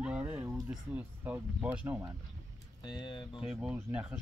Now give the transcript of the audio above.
داره و دستو تا باش نومن. تی باش نخش.